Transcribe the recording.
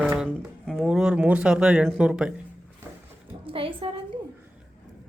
3,800 ರೂಪಾಯಿ. 5,000 ಅಂದಿ.